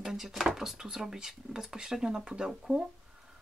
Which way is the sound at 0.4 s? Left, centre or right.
Centre.